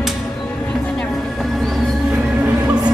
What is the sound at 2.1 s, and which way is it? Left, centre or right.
Music, right.